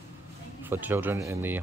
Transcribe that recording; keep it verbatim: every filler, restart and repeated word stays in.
For children in the